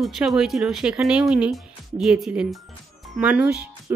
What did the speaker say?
উৎসব হয়েছিল সেখানেও উনি গিয়েছিলেন। মানুষ।